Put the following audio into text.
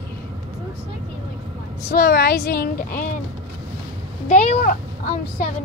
Looks like they like fly. Slow rising, and they were 7.